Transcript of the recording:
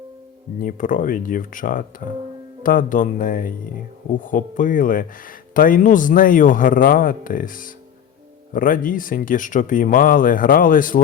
Дніпрові дівчата та до неї ухопили, та й ну з нею гратись. Радісенькі, що піймали, грались.